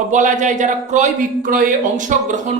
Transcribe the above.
বলা যায় যারা ক্রয় বিক্রয়ে অংশগ্রহণ।